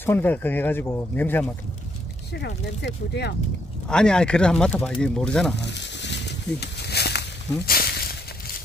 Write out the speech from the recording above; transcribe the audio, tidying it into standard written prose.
손에다가 그거 해가지고 냄새 한 맡아봐. 싫어. 냄새 구려. 아니, 그래도 한 맡아봐. 이게 모르잖아. 응?